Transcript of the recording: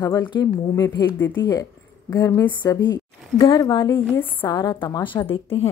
धवल के मुंह में फेंक देती है। घर में सभी घर वाले ये सारा तमाशा देखते हैं।